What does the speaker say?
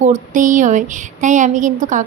করতেই হবে। তাই আমি কিন্তু।